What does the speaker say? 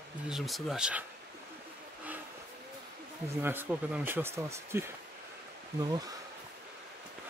Движемся дальше. Не знаю, сколько нам еще осталось идти, но.